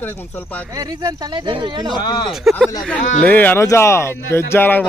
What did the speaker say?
ಒಂದ್ ಸ್ವಲ್ಪ ಹಾಕಿ. ರೀಸನ್ ತಲೆ. ಆಮೇಲೆ. ಲೇ ಅನುಜ, ಬೇಜಾರಾಗಿ.